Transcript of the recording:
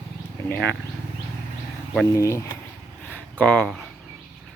เห็นไหมฮะ วันนี้ ก็